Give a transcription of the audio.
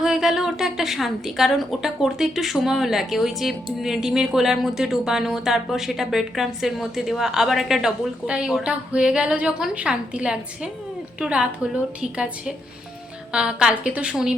হয়ে গেল ওটা একটা শান্তি, কারণ ওটা করতে একটু সময়ও লাগে। ওই যে ডিমের কোলার মধ্যে ডোবানো, তারপর সেটা ব্রেড ক্রাম্বসের মধ্যে দেওয়া, আবার একটা ডবল, তাই ওটা হয়ে গেল যখন শান্তি লাগছে। একটু রাত হলো, ঠিক আছে। কালকে তো শনিবার।